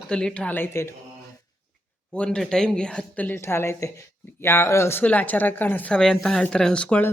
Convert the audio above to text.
10 litre ಹಾಲೈತೆ ಇದು. ಒಂದು ಟೈಮ್ಗೆ 10 ಲೀಟ್ರ್ ಹಾಲೈತೆ. ಯಾವ ಹಸುಲು ಆಚಾರ ಕಾಣಿಸ್ತವೆ ಅಂತ ಹೇಳ್ತಾರೆ ಹಸುಗಳು.